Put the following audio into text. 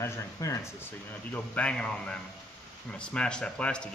Measuring clearances, so you know if you go banging on them, you're gonna smash that Plastigage.